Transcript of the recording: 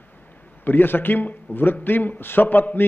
પ્રિય સખીમ વૃત્તિમ સપત્ની.